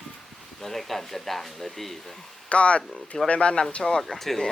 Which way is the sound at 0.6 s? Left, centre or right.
Centre.